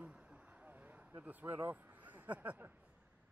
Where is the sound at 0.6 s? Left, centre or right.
Right.